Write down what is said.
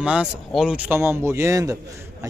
Emas, oluvchi tomon bo'lgin deb.